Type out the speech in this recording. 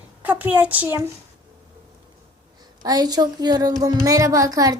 Kapıyı açayım. Ay çok yoruldum. Merhaba kardeşim.